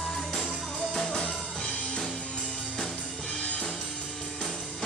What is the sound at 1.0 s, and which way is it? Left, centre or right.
Music, left.